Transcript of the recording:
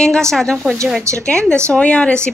தேங்காய் சாதம் கொஞ்சம் வச்சுருக்கேன். இந்த சோயா ரெசிபி.